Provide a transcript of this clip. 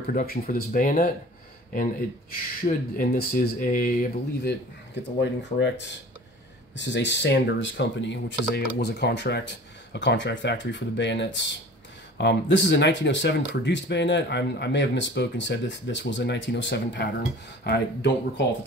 Production for this bayonet, and it should, and this is a, I believe it, get the lighting correct, this is a Sanders company, which was a contract factory for the bayonets. This is a 1907 produced bayonet. I may have misspoke and said this was a 1907 pattern. I don't recall off the